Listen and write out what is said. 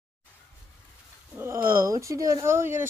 Oh, what you doing? Oh, you got a